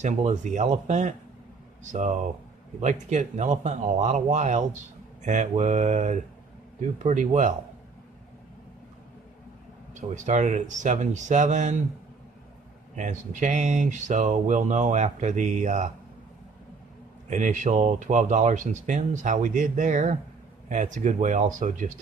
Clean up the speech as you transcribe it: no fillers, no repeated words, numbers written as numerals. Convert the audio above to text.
Symbol is the elephant. So if you'd like to get an elephant and a lot of wilds, it would do pretty well. So we started at 77 and some change. So we'll know after the initial $12 in spins how we did there. That's a good way also just